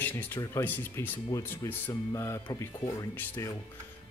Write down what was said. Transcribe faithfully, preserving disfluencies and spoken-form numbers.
Is to replace these piece of woods with some uh, probably quarter inch steel.